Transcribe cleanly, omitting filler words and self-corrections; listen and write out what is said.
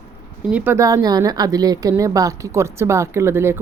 ഇനിയിപ്പോൾ ഇതാ ഞാൻ അതിലേക്ക് തന്നെ ബാക്കി കുറച്ച് ബാക്കിയുള്ളതിലേക്ക്.